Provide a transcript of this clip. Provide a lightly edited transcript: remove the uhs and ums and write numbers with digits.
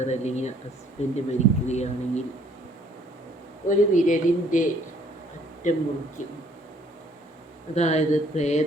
അല്ലെങ്കിൽ ഹസ്ബൻഡ് മരിക്കുകയാണെങ്കിൽ ഒരു വിരലിന്റെ അറ്റം മുറിക്കും. അതായത്.